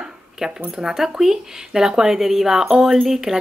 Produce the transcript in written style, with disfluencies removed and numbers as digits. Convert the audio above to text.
che è appunto nata qui, dalla quale deriva Holly, che è la